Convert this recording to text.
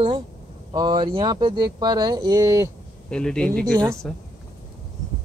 है। और यहाँ पे देख पा रहे हैं ये एलईडी इंडिकेटर्स है।